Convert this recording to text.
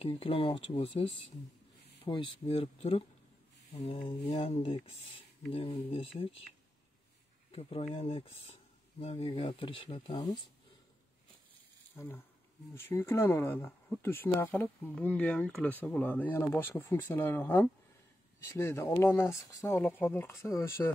Yuklamoqchi bo'lsangiz, поиск berib turib, Yandex desak, ko'proq Yandex navigator ishlatamiz. Mana shu yuklanaveradi. Xuddi shunaqa qilib bunga ham yuklasa bo'ladi. Yana boshqa funksiyalar ham ishlaydi. Alloh nasib qilsa, Alloh qodir qilsa, o'sha.